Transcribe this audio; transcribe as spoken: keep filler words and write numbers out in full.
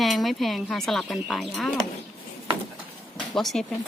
งไม่แพงค่ะ สลับกันไป อ้าว What's happened?